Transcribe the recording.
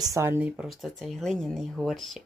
Сальний просто цей глиняний горщик.